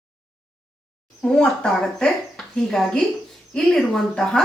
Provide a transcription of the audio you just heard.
30 ಆಗತ್ತೆ. ಹೀಗಾಗಿ ಇಲ್ಲಿರುವಂತಹ